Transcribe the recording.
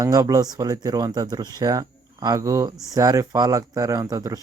ಲಂಗ ಬ್ಲೌಸ್ ಹೊಲಿತಿರುವಂಥ ದೃಶ್ಯ ಹಾಗೂ ಸ್ಯಾರಿ ಫಾಲ್ ಆಗ್ತಾ ಇರುವಂಥ ದೃಶ್ಯ.